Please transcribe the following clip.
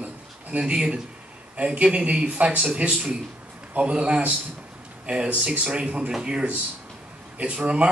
And indeed, giving the facts of history over the last 600 or 800 years, it's remarkable.